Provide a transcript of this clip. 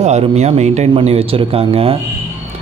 அருமையாக மெயின்டைன் பண்ணி வச்சுருக்காங்க.